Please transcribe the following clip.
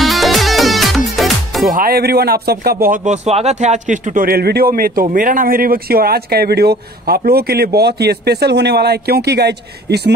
तो hi everyone, आप सबका बहुत बहुत स्वागत है आज के इस ट्यूटोरियल वीडियो में। तो मेरा नाम है रवि बख्शी और आज का ये वीडियो आप लोगों के लिए बहुत ही स्पेशल होने वाला है, क्योंकि गाइज इस